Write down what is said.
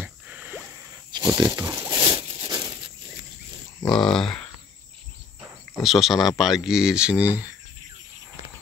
Seperti itu. Wah, suasana pagi di sini.